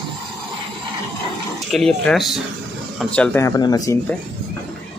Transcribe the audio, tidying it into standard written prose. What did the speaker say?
इसके लिए फ्रेंड्स हम चलते हैं अपने मशीन पे।